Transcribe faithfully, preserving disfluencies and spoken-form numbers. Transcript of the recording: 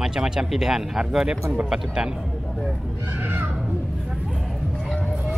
Macam-macam pilihan. Harga dia pun berpatutan.